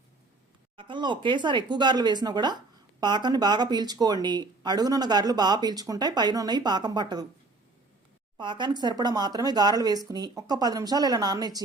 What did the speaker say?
పాకంలో ఒకేసారి ఎక్కువ గారెలు వేసినా కూడా పాకాన్ని బాగా పీల్చుకోండి. అడుగునున్న గారెలు బాగా పీల్చుకుంటాయి, పైన ఉన్నవి పాకం పట్టదు. పాకానికి సరిపడా మాత్రమే గారెలు వేసుకుని ఒక్క 10 నిమిషాలు ఇలా నాననిచ్చి.